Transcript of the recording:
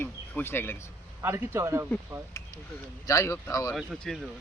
কইস না এগুলা কিছু। আর কিচ্ছু হবে না। যাই হোক তাও আর কি। চেঞ্জ হবে।